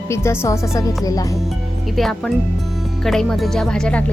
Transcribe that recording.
Pizza sauce असा घेतलेला आहे. इथे आपण कढईमध्ये ज्या भाज्या टाकलेल्या.